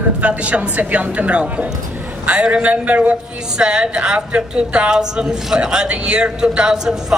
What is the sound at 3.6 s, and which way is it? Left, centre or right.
A woman's voice, centre.